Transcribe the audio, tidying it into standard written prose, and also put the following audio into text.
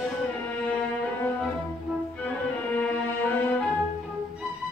(no speech)